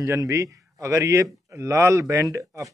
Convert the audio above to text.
Engine भी अगर ये लाल बैंड आप।